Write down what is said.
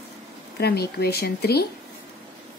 From equation 3.